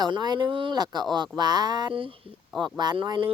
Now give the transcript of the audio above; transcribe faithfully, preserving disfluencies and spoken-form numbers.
หน่อยนึงแล้วก็ออกหวาน ออกหวานหน่อยนึง